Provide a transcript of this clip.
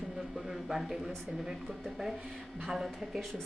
সুন্দর করে ওর বার্থডেগুলো সেলিব্রেট করতে পারে, ভালো থাকে, সুস্থ।